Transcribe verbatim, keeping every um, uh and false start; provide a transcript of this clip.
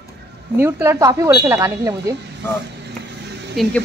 Nude colour तो आप ही बोले थे लगाने के लिए मुझे। हाँ। इनके।